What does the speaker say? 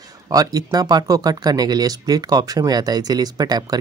और इतना पार्ट को कट करने के लिए स्प्लिट का ऑप्शन भी आता है, इसीलिए इस पर टैप।